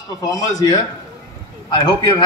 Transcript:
Performers here. I hope you have